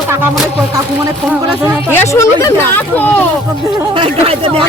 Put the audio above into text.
কাকা মনে কাকু মনে ফোন করেছে। এ সঙ্গীতা না।